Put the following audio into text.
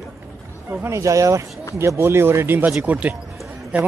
ওখানেই যাই আবার গিয়ে বলি ওরে ডিম ভাজি করতে। এবং।